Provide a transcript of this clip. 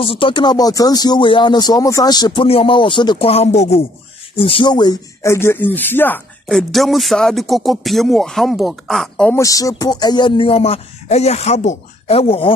So talking about saa nsuo wei ara no so, wɔn san ship nneɛma wɔ so de kɔ Hamburg o. Nsuo wei ɛyɛ nsuo a ɛda mu saa de kɔkɔ pie mu wɔ Hamburg a wɔn ship ɛyɛ nneɛma ɛyɛ harbour ɛwɔ hɔ.